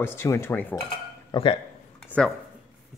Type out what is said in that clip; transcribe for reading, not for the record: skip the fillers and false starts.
Was 2 and 24. Okay, so.